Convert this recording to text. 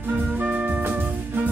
(no speech)